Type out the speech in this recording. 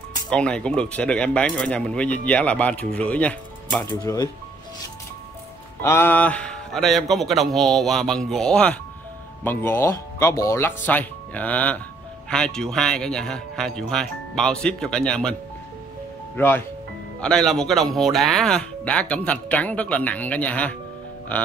Con này cũng sẽ được em bán cho cả nhà mình với giá là 3,5 triệu nha, 3,5 triệu. Ở đây em có một cái đồng hồ bằng gỗ ha, bằng gỗ có bộ lắc xoay, 2,2 triệu cả nhà ha, 2,2 triệu, bao ship cho cả nhà mình. Rồi, ở đây là một cái đồng hồ đá ha, đá cẩm thạch trắng rất là nặng cả nhà ha.